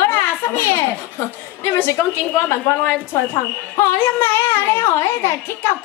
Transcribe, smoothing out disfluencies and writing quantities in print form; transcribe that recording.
啦，啥物的？你毋是讲金瓜万瓜拢爱出来芳？吼，你莫啊，你吼，彼个去到。